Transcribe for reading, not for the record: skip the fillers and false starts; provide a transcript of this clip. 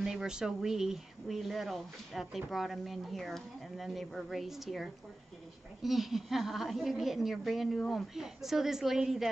They were so wee, wee little that they brought them in here, and then they were raised here. Yeah, you're getting your brand new home. So this lady that